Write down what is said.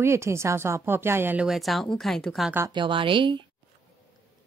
၍ထင်ရှားစွာဖော်ပြရန်လိုအပ်ကြောင်း ဦးခိုင်သုခကပြောပါတယ်။